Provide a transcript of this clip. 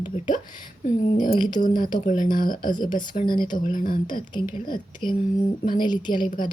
ಅಂದ್ಬಿಟ್ಟು ಇದನ್ನ ತೊಗೊಳ್ಳೋಣ, ಅದು ಬಸವಣ್ಣನೇ ತೊಗೊಳ್ಳೋಣ ಅಂತ ಅದಕ್ಕೆ ಕೇಳಿದೆ. ಅದಕ್ಕೆ ಮನೇಲಿ ಇದೆಯಲ್ಲ ಇವಾಗ.